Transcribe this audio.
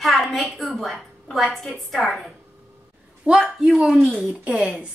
How to make Oobleck. Let's get started. What you will need is